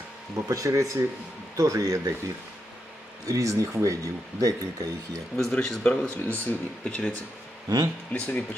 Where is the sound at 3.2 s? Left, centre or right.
Right.